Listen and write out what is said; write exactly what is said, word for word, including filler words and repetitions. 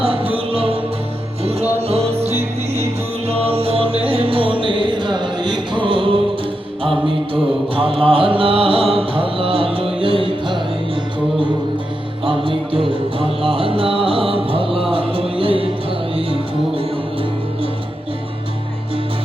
গুলো, পুরনো স্মৃতিগুলো মনে মনে রাইখো। আমি তো ভালা না, ভালা লইয়াই থাইকো। আমি তো ভালা না, ভালা লইয়াই থাইকো।